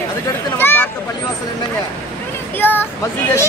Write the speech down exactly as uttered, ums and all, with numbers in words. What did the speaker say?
அதுக்கடுத்து நம்ம பார்த்த பள்ளிவாசல் என்னங்க? மஸ்ஜித்.